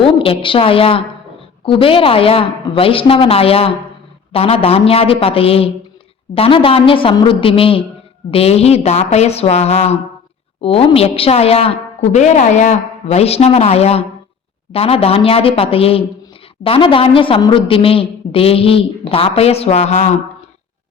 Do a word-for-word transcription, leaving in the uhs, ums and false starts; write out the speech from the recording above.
ఓం యక్షాయ కుబేరాయ వైష్ణవనాయ ధనధాన్యాధిపతయే ధనధాన్య సమృద్ధిమే దేహి దాపయ స్వాహ. ఓం యక్షాయ కుబేరాయ వైష్ణవనాయ ధనధాన్యాధిపతయే ధనధాన్య సమృద్ధిమే దేహి దాపయ స్వాహ.